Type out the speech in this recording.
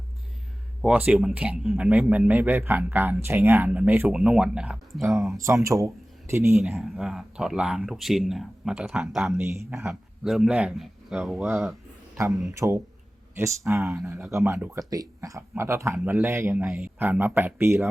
เพราะว่าซีลมันแข็งมันไม่ได้ผ่านการใช้งานมันไม่ถูกนวดนะครับ ก็ซ่อมโช้คที่นี่นะฮะก็ถอดล้างทุกชิ้นนะมาตรฐานตามนี้นะครับ เริ่มแรกเนี่ยเราก็ทำโช้ค SR นะแล้วก็มาดูคาตินะครับ มาตรฐานวันแรกยังไง ผ่านมา 8 ปีแล้ว